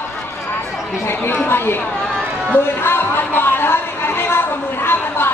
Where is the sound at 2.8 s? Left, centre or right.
Left.